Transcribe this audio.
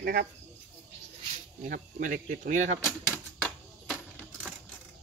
นะครับ นี่ครับแม่เหล็กติดตรงนี้นะครับ